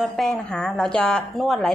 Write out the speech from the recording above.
วดแป้งนะคะ เราจะนวดหลาย